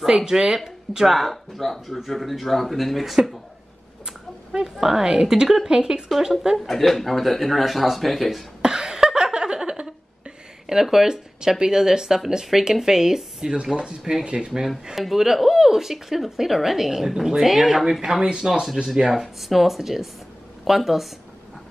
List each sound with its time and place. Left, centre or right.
0.0 s speech: centre
0.9 s speech: centre
4.0 s speech: centre
6.6 s speech: centre
8.6 s a sound: centre
10.7 s speech: centre
15.0 s speech: centre
19.2 s speech: centre